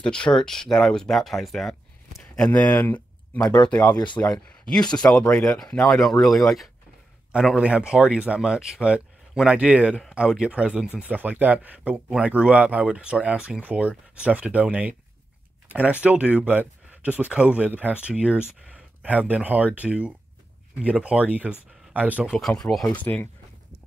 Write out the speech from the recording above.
The church that I was baptized at. And then my birthday, obviously, I used to celebrate it. Now I don't really have parties that much, but when I did, I would get presents and stuff like that. But when I grew up, I would start asking for stuff to donate. And I still do, but just with COVID, the past 2 years have been hard to get a party because I just don't feel comfortable hosting.